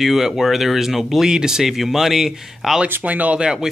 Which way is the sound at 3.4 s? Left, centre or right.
Centre.